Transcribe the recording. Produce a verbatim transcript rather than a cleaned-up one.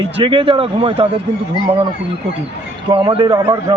এই জেগে যারা ঘুমায় তাদের কিন্তু ঘুম ভাঙানো খুবই কঠিন। তো আমাদের আবার।